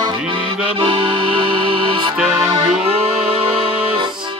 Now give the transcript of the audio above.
Gyvenu, stengiuos.